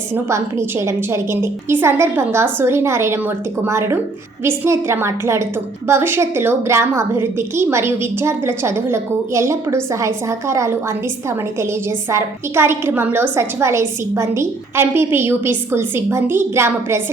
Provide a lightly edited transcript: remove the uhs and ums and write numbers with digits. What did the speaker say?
ను పంపిణీ చేయడం జరిగింది. ఈ సందర్భంగా సూర్యనారాయణమూర్తి కుమారుడు విస్నేత్ర మాట్లాడుతూ భవిష్యత్తులో గ్రామ అభివృద్ధికి మరియు విద్యార్థుల చదువులకు ఎల్లప్పుడూ సహాయ సహకారాలు అందిస్తామని తెలియజేశారు. ఈ కార్యక్రమంలో సచివాలయ సిబ్బంది, MPP UP school సిబ్బంది, గ్రామ ప్రజలు.